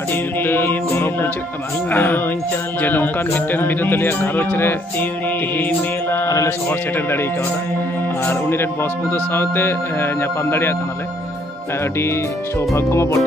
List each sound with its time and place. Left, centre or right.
0.1 s a man's voice: left
6.2 s mantra: left
6.7 s a man's voice: left
8.3 s a man's voice: left
12.0 s speech: left